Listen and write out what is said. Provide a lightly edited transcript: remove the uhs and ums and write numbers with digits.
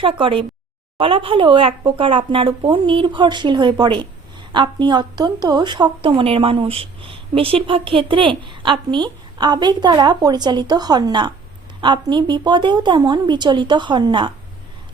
করে, বলা ভালো এক প্রকার আপনার উপর নির্ভরশীল হয়ে পড়ে। আপনি অত্যন্ত শক্ত মনের মানুষ। বেশিরভাগ ক্ষেত্রে আপনি আবেগ দ্বারা পরিচালিত হন না। আপনি বিপদেও তেমন বিচলিত হন না।